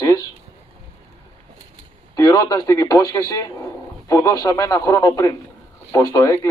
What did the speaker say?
Τηρώντας την υπόσχεση που δώσαμε ένα χρόνο πριν, πως το έγκλημα.